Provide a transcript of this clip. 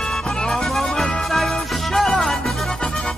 Comu mi staiu scialannu!